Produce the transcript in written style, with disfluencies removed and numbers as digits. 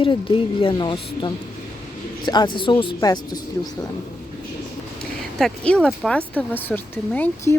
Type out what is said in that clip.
4,90. Це соус песто з трюфелем. Так, і лапаста в асортименті.